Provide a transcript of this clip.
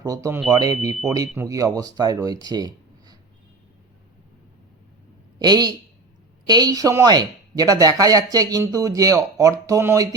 প্রথম ঘরে বিপরীতমুখী অবস্থায় রয়েছে। এই সময় যেটা দেখা যাচ্ছে কিন্তু যে অর্থনৈতিক।